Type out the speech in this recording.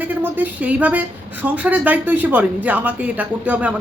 মধ্যে সেইভাবে সংসারের দায়িত্ব এসে পড়েনি যে আমাকে এটা করতে হবে, আমাকে।